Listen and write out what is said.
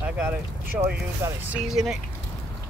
I gotta show you, gotta season it.